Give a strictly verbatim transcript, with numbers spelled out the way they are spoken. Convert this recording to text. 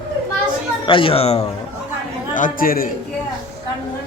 അയ്യോ, അച്ഛന്.